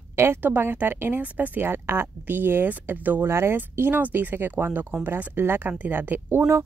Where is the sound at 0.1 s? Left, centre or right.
Right.